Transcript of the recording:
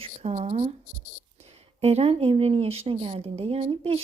3K Eren Emre'nin yaşına geldiğinde, yani 5